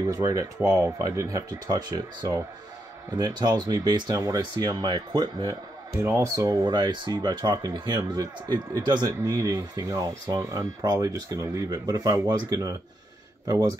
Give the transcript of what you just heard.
Was right at 12. I didn't have to touch it. So, and that tells me based on what I see on my equipment and also what I see by talking to him that it doesn't need anything else. So I'm probably just going to leave it. But if I was gonna